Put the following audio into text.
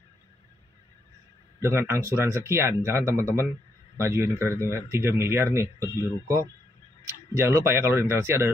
Dengan angsuran sekian, misalkan teman-teman ngajuin kredit 3 miliar nih buat beli ruko. Jangan lupa ya kalau investasi ada